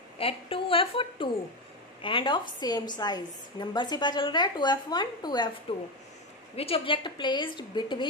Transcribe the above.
At 2F2 and of same size. Number से पता चल रहा है 2F1 2F2. Which object placed between